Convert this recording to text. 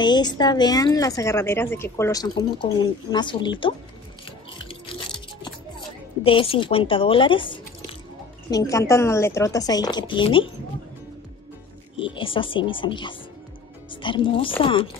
Esta, vean las agarraderas de qué color son, como con un azulito. De $50. Me encantan las letrotas ahí que tiene. Y es así, mis amigas. Está hermosa.